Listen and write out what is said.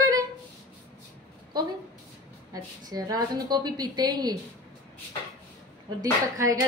Coffee. अच्छा, रात में कॉफी पीते हैं ये। और दीपक खाएगा।